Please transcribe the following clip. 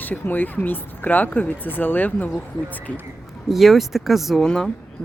Моїх місць в Кракові — це Залев Новохуцький. Є ось така зона.